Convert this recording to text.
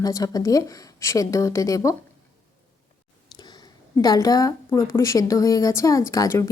চাপা দিয়ে সেদ্ধ হতে দেব। ডালটা পুরোপুরি সেদ্ধ হয়ে গেছে। আজ গাজর।